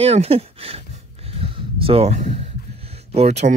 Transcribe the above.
So, the Lord told me.